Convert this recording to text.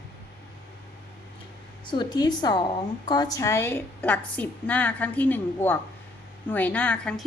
สูตรที่ 2 ก็ใช้หลัก10หน้าครั้งที่ 1 บวก หน่วยหน้าครั้งที่